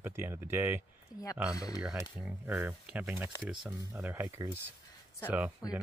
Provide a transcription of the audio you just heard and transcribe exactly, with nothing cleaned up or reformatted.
At the end of the day. Yep. Um, but we were hiking or camping next to some other hikers, so, so we didn't.